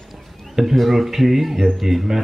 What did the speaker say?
Anh Thuê Rotary và chị.